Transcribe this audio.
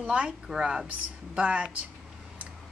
Like grubs, but